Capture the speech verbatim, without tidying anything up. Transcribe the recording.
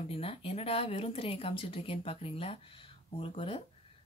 அப்படின்னா என்னடா வெறும் திரையை காமிச்சிட்டு இருக்கேன்னு பார்க்குறீங்களா? உங்களுக்கு ஒரு